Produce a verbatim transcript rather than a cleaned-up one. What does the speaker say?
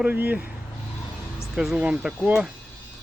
Скажу вам тако.